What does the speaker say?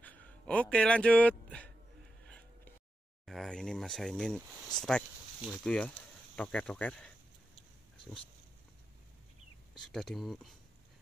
Oke, lanjut. Nah, ini Mas Haimin strike. Wah, itu ya, toker-toker. Langsung sudah di.